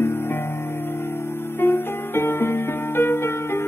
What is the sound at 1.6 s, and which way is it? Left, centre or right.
Music, left.